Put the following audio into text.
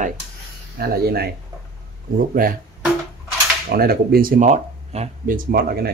Đó là dây này cũng rút ra. Còn đây là cục pin CMOS, pin CMOS là cái này.